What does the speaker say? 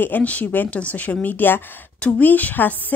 And she went on social media to wish herself.